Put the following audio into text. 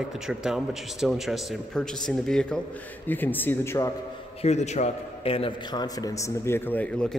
Make the trip down, but you're still interested in purchasing the vehicle, you can see the truck, hear the truck, and have confidence in the vehicle that you're looking.